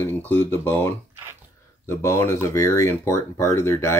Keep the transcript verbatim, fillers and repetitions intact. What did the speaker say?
Include the bone. The bone is a very important part of their diet.